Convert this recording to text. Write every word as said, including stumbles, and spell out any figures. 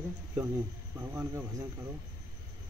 क्यों नहीं, भगवान का भजन करो।